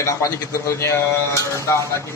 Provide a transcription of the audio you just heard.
Nampaknya kita punya rendang daging.